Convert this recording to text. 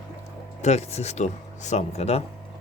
Так, це що? Самка, да?